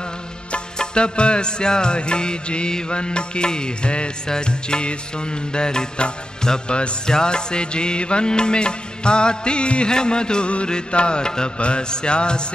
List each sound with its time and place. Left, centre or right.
0.7 s music: left
6.7 s music: left
7.1 s music: left